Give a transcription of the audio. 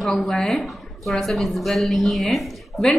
हुआ है, थोड़ा सा विजिबल नहीं है। When